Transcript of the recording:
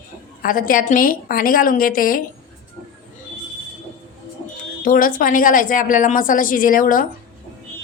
आता त्यात मी पाणी घालून घेते. थोडंच पाणी घालायचं आहे आपल्याला, मसाला शिजेल एवढं.